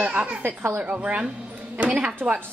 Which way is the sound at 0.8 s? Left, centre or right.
Right.